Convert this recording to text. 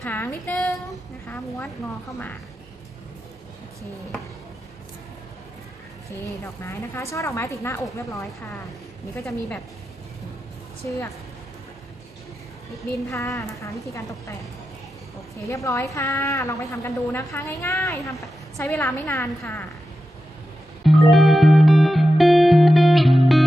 หางนิดนึงนะคะ ม้วนงอเข้ามา โอเค โอเค ดอกไม้นะคะ ช่อดอกไม้ติดหน้าอกเรียบร้อยค่ะ นี่ก็จะมีแบบ เชือก ริบบิ้นผ้านะคะ วิธีการตกแต่ง โอเค เรียบร้อยค่ะ ลองไปทำกันดูนะคะ ง่ายๆทำใช้เวลาไม่นานค่ะ